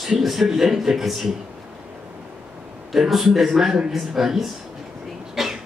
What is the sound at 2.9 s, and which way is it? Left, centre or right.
A man's voice, centre.